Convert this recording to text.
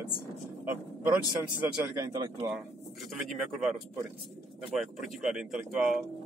A proč jsem si začal říkat intelektuál? Protože to vidím jako dva rozpory. Nebo jako protiklady intelektuál.